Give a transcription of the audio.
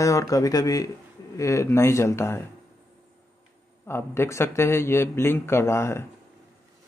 है और कभी कभी ये नहीं जलता है। आप देख सकते हैं ये ब्लिंक कर रहा है।